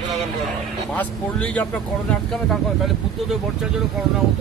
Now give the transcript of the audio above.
Mask পরলেই যে আপনার corona আটকাবে তাহলে বুদ্ধদেব ভট্টাচার্যেরও করোনা হতো।